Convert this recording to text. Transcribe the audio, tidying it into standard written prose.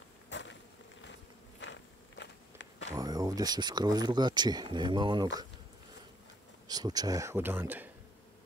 Ove ovde su skroz drugačije, nema onog slučaja odande.